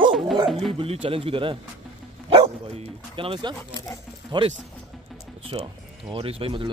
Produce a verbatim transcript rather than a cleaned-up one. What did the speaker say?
ओ बिल्ली बिल्ली चैलेंज भी दे रहा है भाई। क्या नाम है इसका? थॉरिस। अच्छा थॉरिस भाई, मतलब।